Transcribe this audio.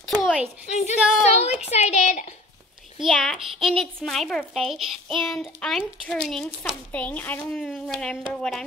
Toys. I'm just so excited. Yeah, and it's my birthday, and I'm turning something. I don't remember what I'm